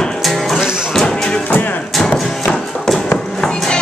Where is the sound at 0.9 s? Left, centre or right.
Centre.